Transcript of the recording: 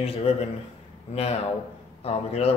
The ribbon now, because otherwise.